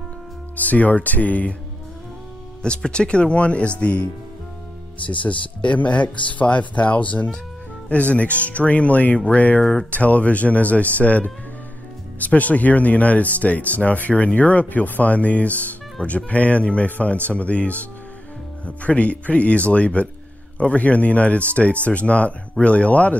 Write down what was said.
CRT. This particular one is the, see, it says MX5000. It is an extremely rare television, as I said, especially here in the United States. Now, if you're in Europe, you'll find these, or Japan, you may find some of these pretty easily, but over here in the United States, there's not really a lot of